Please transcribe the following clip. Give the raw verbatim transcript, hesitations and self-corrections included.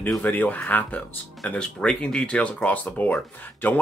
New video happens, and there's breaking details across the board. Don't